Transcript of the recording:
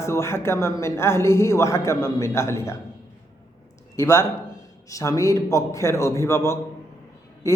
হাকামান মিন আহলিহি ওয়া হাকামান মিন আহলিহা। এবার স্বামীর পক্ষের অভিভাবক।